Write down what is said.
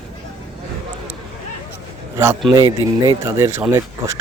রাত নেই দিন নেই, তাদের অনেক কষ্ট।